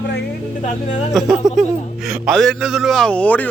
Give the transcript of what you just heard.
அது என்ன சொல்லுவா, ஓடி.